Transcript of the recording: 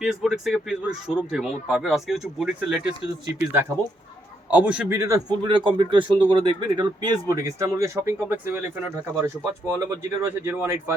PS boutiques থেকে, PS boutiques showroom থেকে মোহাম্মদ পারভেজ। আজকে কিছু বুটিক্সের লেটেস্ট কিছু থ্রি পিস দেখাবো। অবশ্যই ভিডিওটা ফুল ভিডিওটা কমপ্লিট করে সুন্দর করে দেখবেন। এটা হলো PS boutiques, eastern Mallika shopping complex, level F, Dhaka 1205। Mobile number যেটা রয়েছে 018।